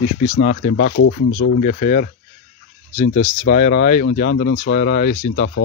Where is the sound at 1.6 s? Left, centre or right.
Left.